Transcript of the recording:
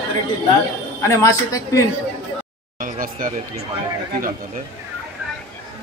दिता आनी मातशें तें क्लीन. रस्त्यार येतली फाल्यां ती घालतले.